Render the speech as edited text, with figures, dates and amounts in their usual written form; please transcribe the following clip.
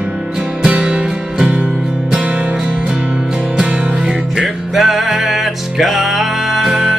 You took that sky.